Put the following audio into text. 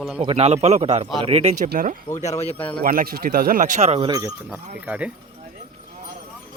ఒకటి నాలుగు పళ్ళు, ఒకటి ఆరు పళ్ళు. రేట్ ఏం చెప్పినారు? 1.60 చెప్పాను. 1,60,000, 1,60,000గా చెప్తున్నారు ఈ కాడి.